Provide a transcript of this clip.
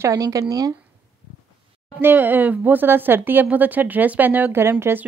Styling करनी है। अपने बहुत ज़्यादा सर्दी है, बहुत अच्छा ड्रेस पहना है और गर्म ड्रेस।